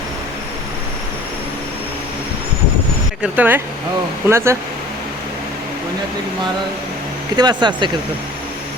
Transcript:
काय कीर्तन आहे? हो. कुणाचं? कोण्यातरी महाराज. किती वाजता असतं कीर्तन?